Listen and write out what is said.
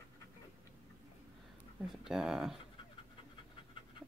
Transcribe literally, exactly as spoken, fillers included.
Even daar.